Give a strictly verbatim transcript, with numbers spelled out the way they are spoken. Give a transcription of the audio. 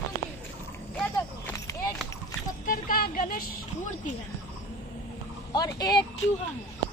ये देखो, एक पत्थर का गणेश मूर्ति है और एक चूहा है।